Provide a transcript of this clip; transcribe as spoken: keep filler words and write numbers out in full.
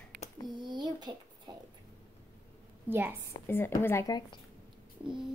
You picked tape. Yes. Is it, was I correct?